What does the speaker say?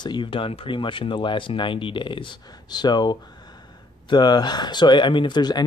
That you've done pretty much in the last 90 days. So I mean, if there's any